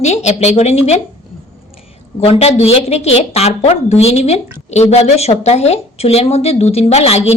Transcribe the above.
দিয়ে অ্যাপ্লাই করে নেবেন। ঘন্টা দুয়েক রেখে তারপর ধুয়ে নেবেন। এইভাবে সপ্তাহে চুলের মধ্যে 2-3 বার লাগিয়ে।